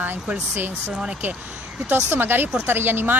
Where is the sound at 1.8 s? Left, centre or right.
Right.